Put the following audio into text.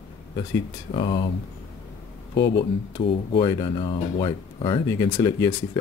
Just hit power button to go ahead and wipe. Alright, you can select yes if the